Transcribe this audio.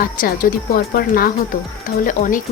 বাচ্চা যদি পরপর না হতো তাহলে অনেক।